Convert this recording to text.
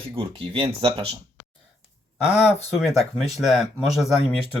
Figurki, więc zapraszam. A w sumie tak myślę, może zanim jeszcze